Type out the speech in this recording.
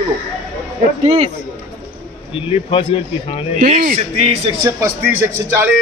30. दिल्ली फंस गए किसाने. 130, 135, 140.